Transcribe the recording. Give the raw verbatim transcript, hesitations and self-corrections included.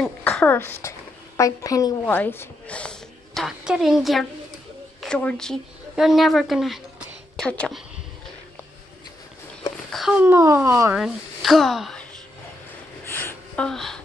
Cursed by Pennywise. Get in there, Georgie. You're never gonna touch him. Come on, gosh. Uh.